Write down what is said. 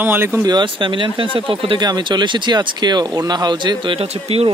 আসসালামু আলাইকুম viewers, family and ফ্রেন্ডসের পক্ষ থেকে আমি চলে এসেছি আজকে ওড়না হাউজে। তো এটা হচ্ছে পিওর।